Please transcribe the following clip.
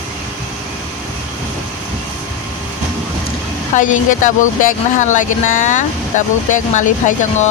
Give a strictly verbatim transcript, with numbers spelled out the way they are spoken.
Phaijingke tabuk bag nahar lagina tabuk bag mali phaijango.